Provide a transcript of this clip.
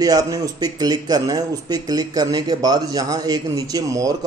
आपने उस पर क्लिक करना है। उस पर क्लिक करने के बाद जहां एक नीचे मोर का